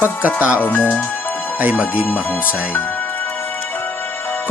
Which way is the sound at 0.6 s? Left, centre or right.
Left.